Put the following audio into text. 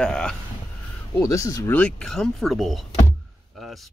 Oh, this is really comfortable.